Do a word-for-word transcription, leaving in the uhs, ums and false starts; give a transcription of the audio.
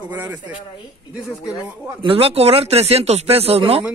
Cobrar este. Dices que no. Nos va a cobrar trescientos pesos, ¿no?